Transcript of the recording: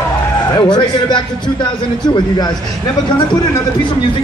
That works. Taking it back to 2002 with you guys. Never gonna put another piece of music.